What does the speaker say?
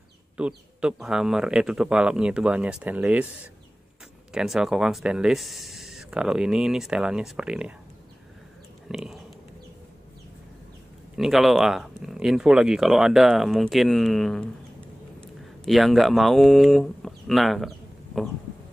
Tutup hammer, tutup valve-nya itu bahannya stainless. Cancel kokang stainless. Kalau ini setelannya seperti ini ya. Nih. Ini kalau info lagi, kalau ada mungkin yang nggak mau, nah, oh.